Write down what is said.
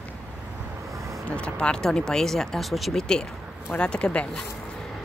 D'altra parte ogni paese ha il suo cimitero. Guardate che bella.